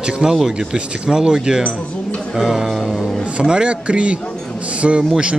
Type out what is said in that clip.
Технология, то есть технология фонаря Кри с мощным.